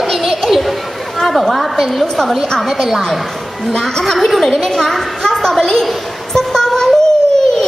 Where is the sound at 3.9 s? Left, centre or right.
Centre.